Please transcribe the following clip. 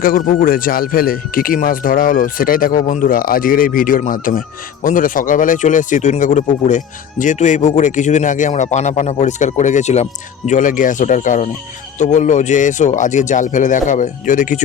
কাকুর পুকুরে জাল ফেলে কী কী মাছ ধরা হলো সেটাই দেখো বন্ধুরা আজকের এই ভিডিওর মাধ্যমে। বন্ধুরা সকালবেলায় চলে এসেছি তুহিন কাকুর পুকুরে। যেহেতু এই পুকুরে কিছুদিন আগে আমরা পানা পানা পরিষ্কার করে গেছিলাম জলে গ্যাস ওঠার কারণে, তো বললো যে এসো আজকে জাল ফেলে দেখাবে, যদি কিছু।